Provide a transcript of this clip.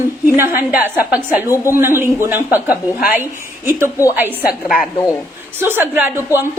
Hinahanda sa pagsalubong ng Linggo ng Pagkabuhay, ito po ay sagrado. So sagrado po ang